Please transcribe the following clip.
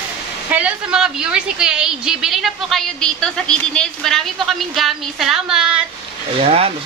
Hello sa mga viewers ni Kuya AJ. Bili na po kayo dito sa Kiddie Needs. Marami po kaming gami. Salamat! Ayan.